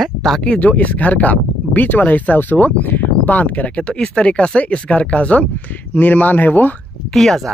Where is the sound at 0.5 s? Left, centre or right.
Left.